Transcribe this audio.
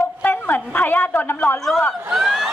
เต้นเหมือนพยาธิโดนน้ำร้อนลวก